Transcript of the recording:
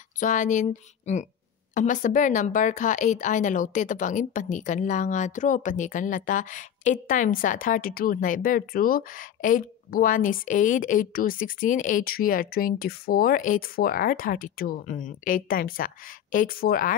Chuanin a hmasa ber number kha 8 aiin a lo tet avangin pahnih kan la anga tiraw, pahnih kan la ta. 8 times ah 32 hnaih ber chu 8 1 is 8, 8 2 16, 8 3 are 24, 8 4 are 32. 8 times ah 8 4 are.